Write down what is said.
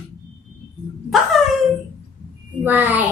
Bye. Bye.